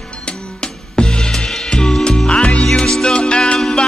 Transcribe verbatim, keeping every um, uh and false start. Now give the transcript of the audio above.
I used to have.